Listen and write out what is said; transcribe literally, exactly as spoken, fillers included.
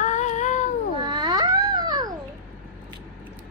Wow.